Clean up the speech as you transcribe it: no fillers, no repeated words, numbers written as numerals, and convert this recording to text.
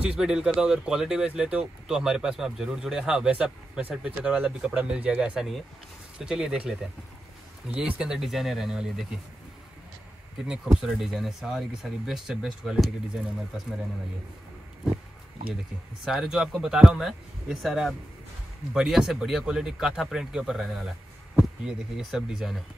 चीज़ पे डील करता हूँ। अगर क्वालिटी वाइज लेते हो तो हमारे पास में आप जरूर जुड़े। हाँ, वैसा 65-75 वाला भी कपड़ा मिल जाएगा, ऐसा नहीं है। तो चलिए देख लेते हैं। ये इसके अंदर डिजाइनें रहने वाली है, देखिए कितनी खूबसूरत डिजाइन है, सारी की सारी बेस्ट से बेस्ट क्वालिटी की डिजाइन हमारे पास में रहने वाली है। ये देखिए सारे जो आपको बता रहा हूँ मैं, ये सारा बढ़िया से बढ़िया क्वालिटी काथा प्रिंट के ऊपर रहने वाला है। ये देखिए ये सब डिजाइन है।